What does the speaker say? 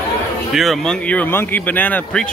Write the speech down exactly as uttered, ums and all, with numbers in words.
You're a mon- you're a monkey banana preacher.